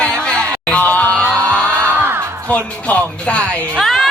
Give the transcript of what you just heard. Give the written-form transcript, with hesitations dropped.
อ๋อ คนของใจ